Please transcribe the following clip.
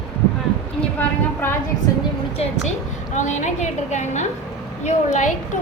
இங்கே பாருங்கள், ப்ராஜெக்ட் செஞ்சு முடிச்சாச்சு. அவங்க என்ன கேட்டிருக்காங்கன்னா, you like to.